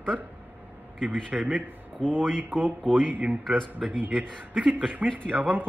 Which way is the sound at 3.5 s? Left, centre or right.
Centre.